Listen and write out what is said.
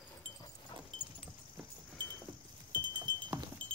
(no speech)